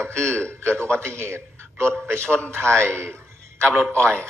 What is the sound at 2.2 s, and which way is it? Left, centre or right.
Speech, left.